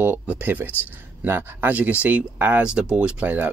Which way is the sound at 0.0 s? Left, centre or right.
Right.